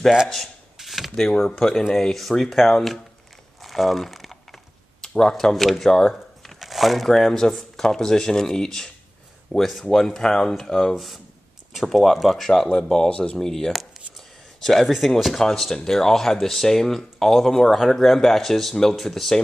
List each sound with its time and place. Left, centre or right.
0.7 s a sound: centre
1.1 s speech: centre
3.6 s crumpling: centre
5.0 s speech: centre
6.4 s crumpling: centre
7.1 s speech: centre
9.5 s speech: centre
12.7 s speech: centre